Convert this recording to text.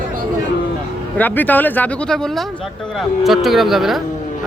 রাব্বি তাহলে যাবে কোথায় বললাম? চট্টগ্রাম। চট্টগ্রাম যাবে না?